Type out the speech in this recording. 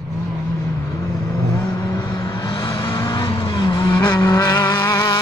(no speech)